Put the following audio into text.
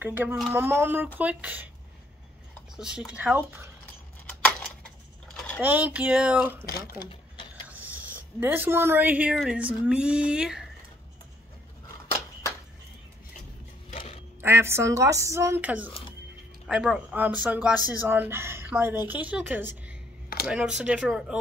Gonna give them my mom real quick so she can help. Thank you. You're welcome. This one right here is me. I have sunglasses on because I brought sunglasses on my vacation because I noticed a different.